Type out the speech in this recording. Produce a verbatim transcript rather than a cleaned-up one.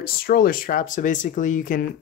Stroller strap, so basically you can